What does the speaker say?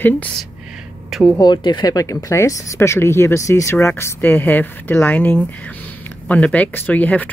Pins to hold the fabric in place, especially here with these rugs, they have the lining on the back, so you have